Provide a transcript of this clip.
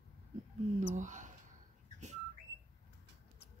No.